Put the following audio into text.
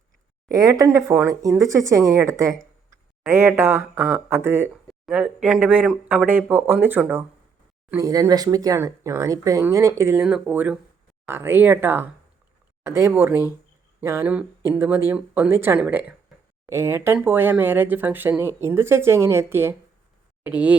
ഏട്ടന്റെ ഫോൺ ഇന്ദു ചേച്ചി എങ്ങനെയെടുത്തേ? പറയേട്ടാ. അത് നിങ്ങൾ രണ്ടുപേരും അവിടെ ഇപ്പോൾ ഒന്നിച്ചുണ്ടോ? നീലൻ വിഷമിക്കുകയാണ്. ഞാനിപ്പോൾ എങ്ങനെ ഇതിൽ നിന്നും ഊരും? പറയേട്ടാ. അതേ പൂർണി, ഞാനും ഇന്ദുമതിയും ഒന്നിച്ചാണിവിടെ. ഏട്ടൻ പോയ മാരേജ് ഫംഗ്ഷന് ഇന്ദു ചേച്ചി എങ്ങനെ എത്തിയേ? എടീ.